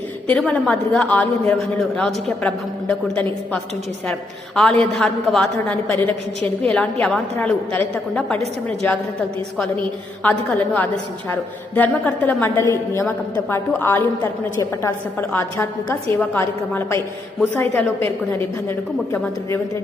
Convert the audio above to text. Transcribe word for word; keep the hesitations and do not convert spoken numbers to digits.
తిరుమల మాదిరిగా ఆలయ నిర్వహణలో రాజకీయ ప్రభావం ఉండకూడదని స్పష్టం చేశారు. ఆలయ ధార్మిక వాతావరణాన్ని పరిరక్షించేందుకు ఎలాంటి అవాంతరాలు తలెత్తకుండా పటిష్టమైన జాగ్రత్తలు తీసుకోవాలని అధికారులను ఆదేశించారు. ధర్మకర్తల మండలి నియామకంతో పాటు ఆలయం తరపున చేపట్టాల్సిన పలు ఆధ్యాత్మిక సేవా కార్యక్రమాలపై ముసాయిదాలో పేర్కొన్న నిబంధనలకు ముఖ్యమంత్రి రేవంత్ రెడ్డి.